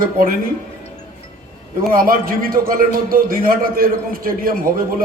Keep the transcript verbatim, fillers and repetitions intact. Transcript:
পড়েনি এবং আমার জীবিতকালের মধ্যেও দিনহাটাতে এরকম স্টেডিয়াম হবে বলে।